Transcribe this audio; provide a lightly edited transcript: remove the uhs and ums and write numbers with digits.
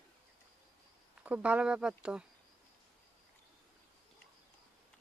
খুব ভালো ব্যাপার তো।